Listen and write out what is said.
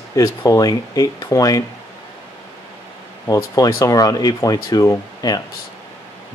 Is pulling 8 point, well, it's pulling somewhere around 8.2 amps.